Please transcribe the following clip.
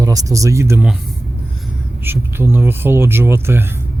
Зараз то заїдемо, щоб то не вихолоджувати.